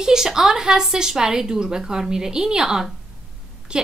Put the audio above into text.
یکیش on هستش، برای دور به کار می‌ره، in یا on. که.